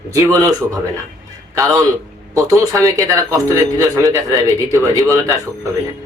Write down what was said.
জীবনেও সুখ হবে না। কারণ প্রথম স্বামীকে তারা কষ্ট দিয়ে দ্বিতীয় স্বামীর কাছে যাবে, দ্বিতীয় জীবনে তার সুখ পাবে না।